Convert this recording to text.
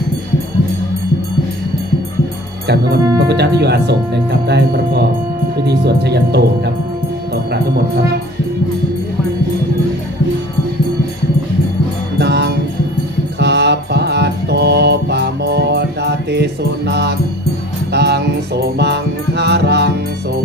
การนิมนต์พระคุณเจ้าที่อยู่อาสมนะครับได้ประกอบพิธีสวดชยันโตครับต่อกราบนิมนต์ครับ Naṃ khappato pamodati. Sunakkhattaṃ sumaṅgalaṃ.